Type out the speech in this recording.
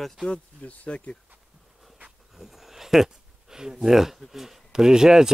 Растет без всяких. Я не Нет. Приезжайте.